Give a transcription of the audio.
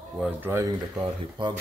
Was driving the car, he parked.